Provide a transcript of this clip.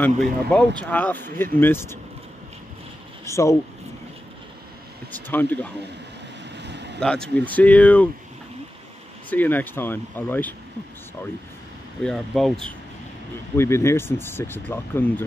And we are both half hit and missed. So it's time to go home. Lads, we'll see you. See you next time, all right? Sorry. We are both, we've been here since 6 o'clock and